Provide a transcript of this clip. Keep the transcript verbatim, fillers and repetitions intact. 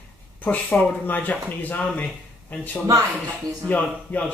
Push forward with my Japanese army until My Japanese army. Your, your.